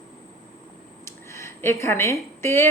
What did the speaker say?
এখানে তে।